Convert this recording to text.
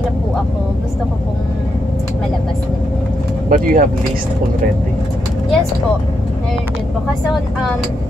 Na po ako. Gusto ko pong malabas din. But you have list already. Yes po. Meron din po. Kasi